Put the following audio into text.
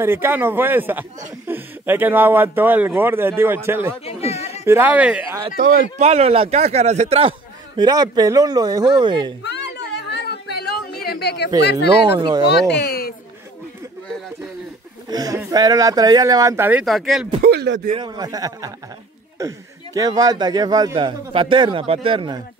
Americano fue esa. Es que no aguantó el gordo, digo el chele. Mirá, ve, todo el palo de la cáscara se trajo. Mirá, el pelón lo dejó, ve. Palo dejaron pelón, miren, ve qué fuerza pelón lo dejó. Pero la traía levantadito, aquel pulo tiró. ¿Qué falta? ¿Qué falta? Paterna, paterna.